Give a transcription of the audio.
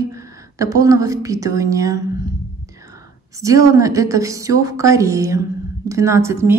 До полного впитывания. Сделано это все в Корее. 12 месяцев.